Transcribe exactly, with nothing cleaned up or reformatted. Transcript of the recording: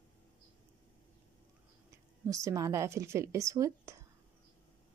نص معلقة فلفل أسود.